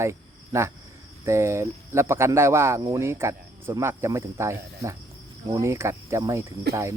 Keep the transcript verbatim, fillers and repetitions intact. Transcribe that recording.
นะแต่รับประกันได้ว่างูนี้กัดส่วนมากจะไม่ถึงตายนะงูนี้กัดจะไม่ถึงตาย